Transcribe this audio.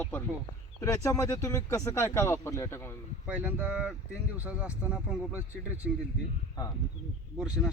वापरले. हो. तर याच्यामध्ये तुम्ही कसं काय काय वापरले या टेक्नॉलॉजी? पहिल्यांदा 3 दिवसाचं असताना फंगोप्लसची ड्रेचिंग दिली ती. बुरशी.